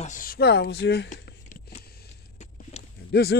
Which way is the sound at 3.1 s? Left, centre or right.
Left.